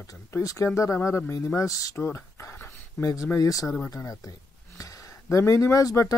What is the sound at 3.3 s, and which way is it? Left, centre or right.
Speech, left.